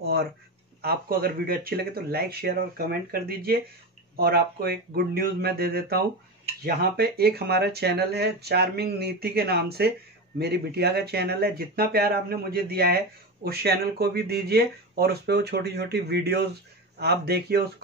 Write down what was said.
और आपको अगर वीडियो अच्छी लगे तो लाइक, शेयर और कमेंट कर दीजिए। और आपको एक गुड न्यूज़ मैं दे देता हूँ, यहाँ पे एक हमारा चैनल है चार्मिंग नीति के नाम से, मेरी बिटिया का चैनल है। जितना प्यार आपने मुझे दिया है उस चैनल को भी दीजिए और उस पर वो छोटी छोटी वीडियोस आप देखिए। उसको।